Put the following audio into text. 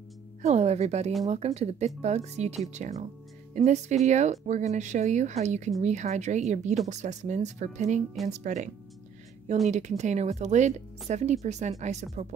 Hello everybody and welcome to the BickBugs YouTube channel. In this video, we're going to show you how you can rehydrate your beetle specimens for pinning and spreading. You'll need a container with a lid, 70% isopropyl